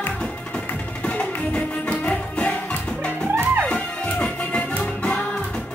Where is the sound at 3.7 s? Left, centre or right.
Centre.